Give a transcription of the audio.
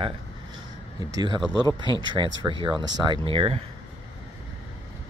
You do have a little paint transfer here on the side mirror.